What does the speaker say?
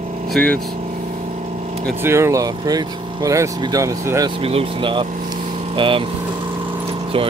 See, it's the airlock, right? What has to be done is it has to be loosened off. Sorry.